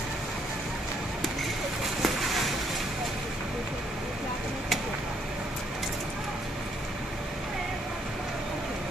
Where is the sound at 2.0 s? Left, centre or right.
Centre.